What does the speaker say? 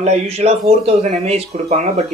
யூஸ்வலாக 4000 mAh கொடுப்பாங்க. But